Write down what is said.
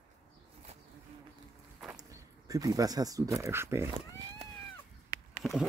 Püppi, was hast du da erspäht?